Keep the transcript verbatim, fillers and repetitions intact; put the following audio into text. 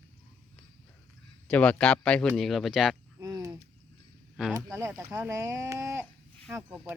จะว่ากลับไปพุ่นอีกแล้วบ่จัก อืม อ่า ก็แล้วแต่เขาแหล้วเฮาก็บ่